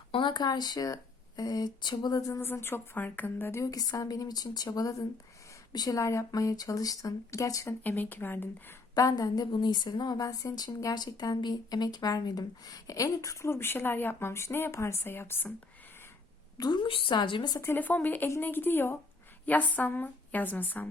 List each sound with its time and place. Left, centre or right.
0.2 s speech: left
2.4 s a woman's voice: left
3.6 s speech: left
6.0 s speech: left
7.9 s a woman's voice: left
9.0 s speech: left
9.5 s speech: left
10.5 s speech: left
16.6 s a woman's voice: left
17.6 s a woman's voice: left